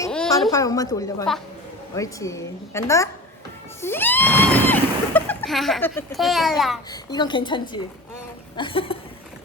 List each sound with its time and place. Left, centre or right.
0.0 s a woman's voice: centre
6.9 s a woman's voice: centre